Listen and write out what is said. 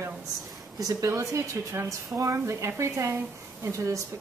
His ability to transform the everyday into the